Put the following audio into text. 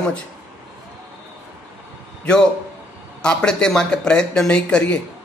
છે. જો આપણે તે માટે પ્રયત્ન નહીં કરીએ.